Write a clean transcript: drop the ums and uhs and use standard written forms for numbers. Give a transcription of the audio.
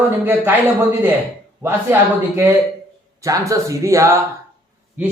ನಿಮಗೆ ಕಾಯಿಲೆ ಬಂದಿದೆ, ವಾಸಿ ಆಗೋದಿಕ್ಕೆ ಚಾನ್ಸಸ್ ಇದೆಯಾ? ಈ